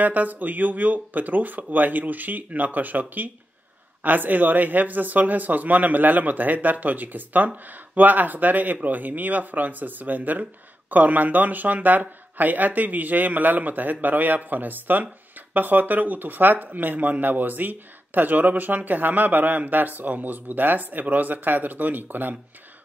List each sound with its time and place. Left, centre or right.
0.0 s speech: right